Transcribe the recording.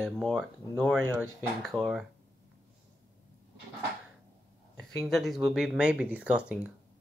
More Norway, I think, or I think that it will be maybe disgusting.